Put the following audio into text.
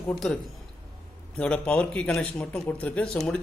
கொடுத்துருக்கு. இதோட power key connection மட்டும் கொடுத்துருக்கு. ஸோ முடிஞ்ச.